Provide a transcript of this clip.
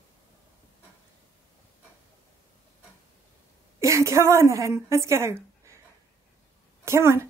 Yeah, come on then, let's go. Come on.